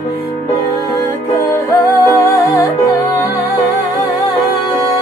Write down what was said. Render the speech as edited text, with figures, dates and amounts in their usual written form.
なかった。